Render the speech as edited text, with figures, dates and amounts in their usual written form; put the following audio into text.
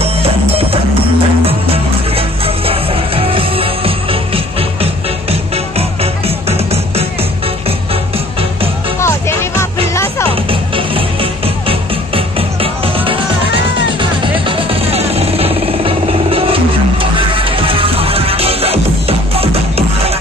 Oh, jadi 15 oh.